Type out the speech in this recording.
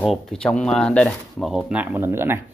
Hộp thì trong đây này, mở hộp lại một lần nữa này.